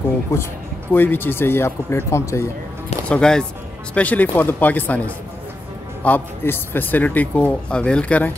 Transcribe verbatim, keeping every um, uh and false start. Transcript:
को कुछ कोई भी चीज़ चाहिए, आपको प्लेटफॉर्म चाहिए, so guys, specially for the Pakistanis, आप इस फैसिलिटी को अवेल करें।